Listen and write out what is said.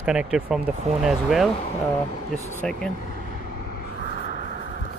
Connected from the phone as well. Just a second.